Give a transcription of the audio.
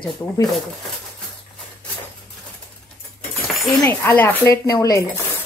તું ઊભી રહેજે. એ નહીં, આલે આ પ્લેટને હું લઈ લે.